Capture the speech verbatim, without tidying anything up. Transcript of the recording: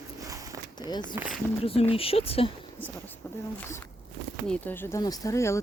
Та я зовсім не розумію, що це. Зараз подивимося. Ні, той вже давно старий, але.